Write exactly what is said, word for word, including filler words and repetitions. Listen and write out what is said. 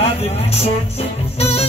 Δείξω.